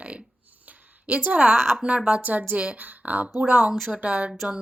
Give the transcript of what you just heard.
এছাড়া আপনার বাচ্চার যে পুরা অংশটার জন্য।